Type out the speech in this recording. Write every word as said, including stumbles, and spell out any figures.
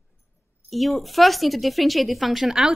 You first need to differentiate the function out.